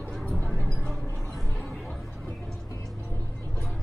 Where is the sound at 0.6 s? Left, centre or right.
Centre.